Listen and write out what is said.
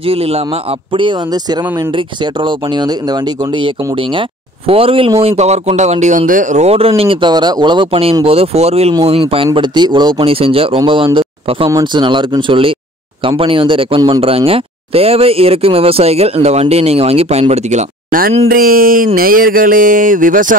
இல்லாமல் அப்படியே வந்து சிரமமின்றி சேற்றுழவு பணி வந்து இந்த வண்டி கொண்டு இயக்க முடியுங்க. 4 wheel moving power கொண்ட வண்டி வந்து ரோடு ரன்னிங் தவிர உழவு பணியின் போது 4 வீல் மூவிங் பயன்படுத்தி உழவு பணி செஞ்சால் ரொம்ப வந்து பர்ஃபார்மன்ஸ் நல்லா இருக்குன்னு சொல்லி கம்பெனி வந்து ரெக்கமெண்ட் பண்ணுறாங்க. தேவை இருக்கும் விவசாயிகள் இந்த வண்டியை நீங்கள் வாங்கி பயன்படுத்திக்கலாம். நன்றி நேயர்களே. விவசாய.